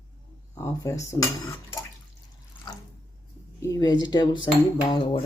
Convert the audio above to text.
Of వేస్తున్నాను. ఈ vegetables అన్నీ బాగా.